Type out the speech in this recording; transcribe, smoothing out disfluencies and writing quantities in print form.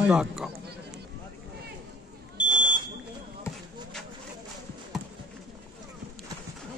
Dakika.